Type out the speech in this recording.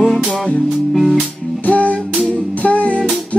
거야. Tell me, tell me.